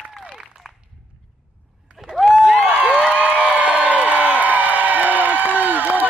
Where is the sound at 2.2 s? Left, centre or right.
Centre.